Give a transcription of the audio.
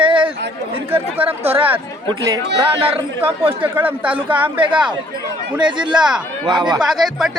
दिनकर तुकाराम थोरात. कुठले? राहणार मुक्काम पोस्ट कळंब, तालुका आंबेगाव, पुणे जिल्हा. आम्ही बागायत.